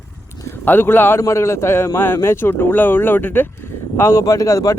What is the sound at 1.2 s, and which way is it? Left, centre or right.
Speech, left.